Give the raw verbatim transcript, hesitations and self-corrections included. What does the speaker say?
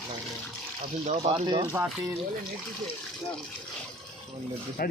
পাতিল দাও, পাতিল। পাতিল।